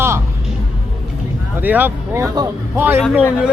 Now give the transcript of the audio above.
สวัสดีครับโอ้พ่อยังหนุ่มอยู่เลย